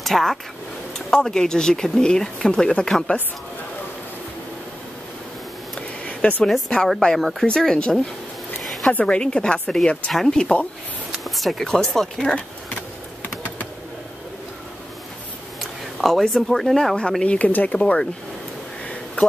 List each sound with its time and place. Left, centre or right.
0.0 s speech: centre
6.0 s a sound: left
6.4 s speech: centre
7.2 s speech: centre
7.4 s speech: centre
9.0 s speech: centre
11.1 s speech: centre
13.2 s typing: left
15.6 s speech: centre